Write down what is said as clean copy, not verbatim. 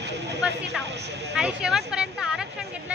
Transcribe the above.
उपस्थित आहोत आणि शेवटपर्यंत आरक्षण घेतलं.